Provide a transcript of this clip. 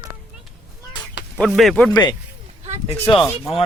পড়বে পড়বে, দেখছো মামা।